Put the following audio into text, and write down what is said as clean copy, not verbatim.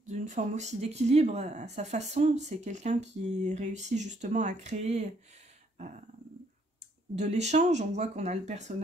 D'une forme aussi d'équilibre à sa façon. C'est quelqu'un qui réussit justement à créer de l'échange. On voit qu'on a le personnage.